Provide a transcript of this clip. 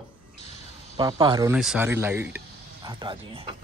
पापा हरों ने सारी लाइट हटा दी।